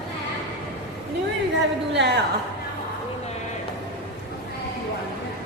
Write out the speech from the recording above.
นี่ไม่มีใครไปดูแลเหรอ นี่ไง